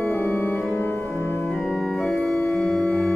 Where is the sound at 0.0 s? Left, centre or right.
Left.